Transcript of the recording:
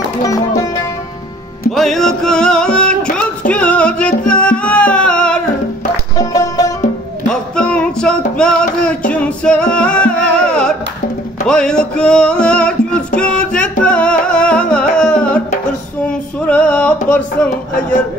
Baylıkını köz göz eter, Baktın çakmazı kimseler. Baylıkını göz göz eter, Bir son so'rab borsang agar.